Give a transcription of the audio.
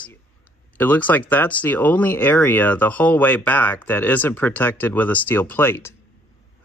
It looks like that's the only area the whole way back that isn't protected with a steel plate.